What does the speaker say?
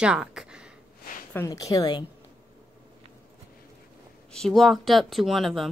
Shock from the killing. She walked up to one of them.